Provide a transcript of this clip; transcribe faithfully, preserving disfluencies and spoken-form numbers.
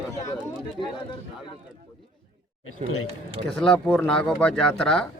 Keslapur Nagoba Jatara.